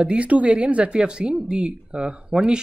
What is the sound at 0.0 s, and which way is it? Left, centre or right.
Speech, right.